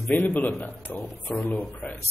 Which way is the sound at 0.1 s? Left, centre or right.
Left.